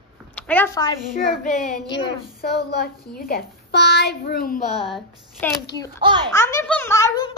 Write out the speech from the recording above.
I got 5 Roombucks. Shervin, you are so lucky. You get 5 Roombucks. Thank you. Alright. I'm gonna put my Roombucks.